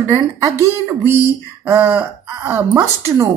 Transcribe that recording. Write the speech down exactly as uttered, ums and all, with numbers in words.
Children, again we uh, uh, must know.